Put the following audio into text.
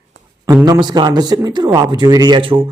નમસ્કાર દર્શક મિત્રો, આપ જોઈ રહ્યા છો.